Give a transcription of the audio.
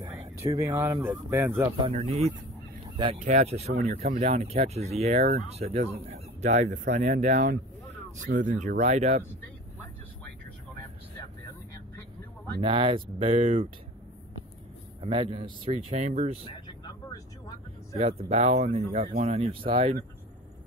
Tubing on them that bends up underneath. That catches, so when you're coming down, it catches the air so it doesn't dive the front end down. Smoothens your ride up. Nice boot. Imagine it's three chambers. You got the bow and then you got one on each side.